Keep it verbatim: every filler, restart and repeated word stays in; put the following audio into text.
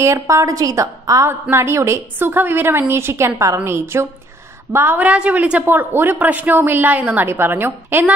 ഏർപ്പാട് ചെയ്ത് ആ നടിയുടെ സുഖവിവരം അന്വേഷിക്കാൻ പറഞ്ഞയച്ചു. ബാബുരാജ് വിളിച്ചപ്പോൾ ഒരു പ്രശ്നവുമില്ല എന്ന് നടി പറഞ്ഞു. എന്നാൽ